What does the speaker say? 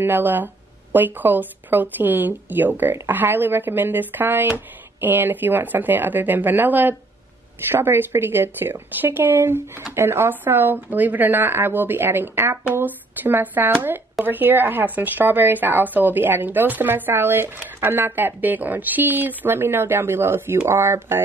Vanilla Oikos protein yogurt. I highly recommend this kind, and if you want something other than vanilla, strawberry is pretty good too. Chicken, and also, believe it or not, I will be adding apples to my salad. Over here, I have some strawberries. I also will be adding those to my salad. I'm not that big on cheese. Let me know down below if you are, but